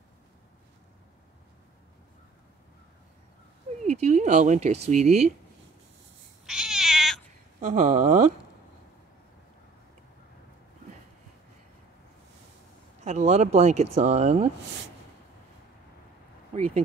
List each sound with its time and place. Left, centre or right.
3.8 s speech: right
6.4 s cat: centre
7.6 s speech: right
13.0 s speech: right
16.5 s speech: right